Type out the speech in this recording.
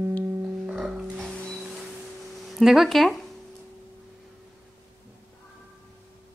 देखो क्या है।